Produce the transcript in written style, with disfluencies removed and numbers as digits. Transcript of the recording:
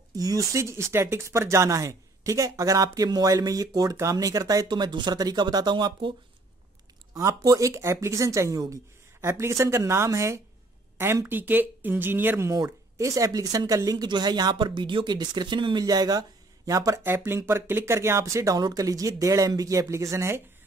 Usage statics पर जाना है। ठीक है, अगर आपके मोबाइल में ये कोड काम नहीं करता है तो मैं दूसरा तरीका बताता हूं आपको। आपको एक एप्लीकेशन चाहिए होगी। एप्लीकेशन का नाम है MTK engineer mode. इस एप्लीकेशन का लिंक जो है यहाँ पर वीडियो के डिस्क्रिप्शन में मिल जाएगा। यहाँ पर ऐप लिंक पर क्लिक करके आप इसे डाउनलोड कर लीजिए। 1.5 MB की एप्लीकेशन है।